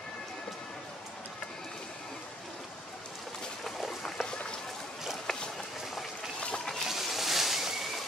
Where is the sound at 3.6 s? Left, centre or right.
Centre.